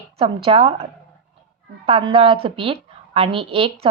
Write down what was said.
चमचा तांदळाचं पीठ आणि 1